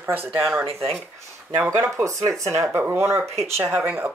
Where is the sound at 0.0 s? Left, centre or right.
Right.